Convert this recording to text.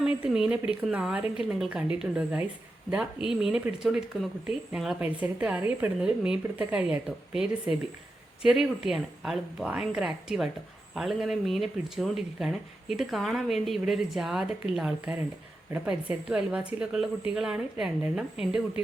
സമയത്ത് മീനെ പിടിക്കുന്ന ആരെങ്കിലും നിങ്ങൾ കണ്ടിട്ടുണ്ടോ ഗൈസ്? ദാ ഈ മീനെ പിടിച്ചുകൊണ്ടിരിക്കുന്ന കുട്ടി ഞങ്ങളെ പരിസരത്ത് അറിയപ്പെടുന്നൊരു മീൻപിടുത്തക്കാരിയാട്ടോ. പേര് സെബി. ചെറിയ കുട്ടിയാണ്. ആൾ ഭയങ്കര ആക്റ്റീവാട്ടോ. ആളിങ്ങനെ മീനെ പിടിച്ചുകൊണ്ടിരിക്കുകയാണ്. ഇത് കാണാൻ വേണ്ടി ഇവിടെ ഒരു ജാഥക്കുള്ള ആൾക്കാരുണ്ട്. ഇവിടെ പരിസരത്തും അയൽവാസിയിലൊക്കെ ഉള്ള കുട്ടികളാണ്. രണ്ടെണ്ണം എന്റെ കുട്ടി.